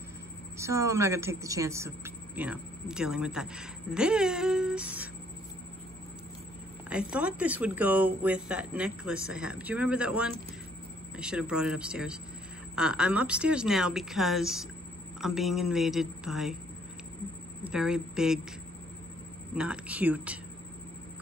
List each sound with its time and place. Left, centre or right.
0.6 s a woman's voice: centre
6.9 s a woman's voice: centre
17.6 s a woman's voice: centre
19.5 s a woman's voice: centre